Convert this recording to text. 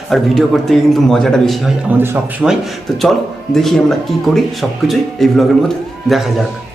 আর video করতে গিয়ে কিন্তু মজাটা বেশি হয় আমাদের সবসময়। তো চল দেখি আমরা কি করি, সব কিছুই এই ব্লগের মধ্যে দেখা যাক।